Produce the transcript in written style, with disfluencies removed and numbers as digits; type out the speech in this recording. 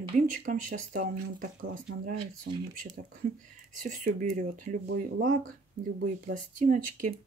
Любимчиком сейчас стал, мне он так классно нравится. Он вообще так все-все берет. Любой лак, любые пластиночки.